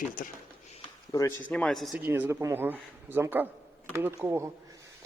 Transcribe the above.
Фільтр. До речі, знімається сидіння за допомогою замка додаткового.